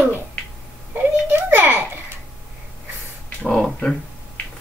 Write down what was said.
How did he do that? Oh, they're.